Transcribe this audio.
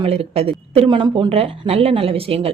இருப்பது, திருமணம் போன்ற நல்ல நல்ல விஷயங்கள்.